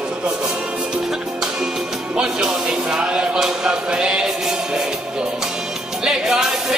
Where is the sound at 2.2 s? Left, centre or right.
Centre.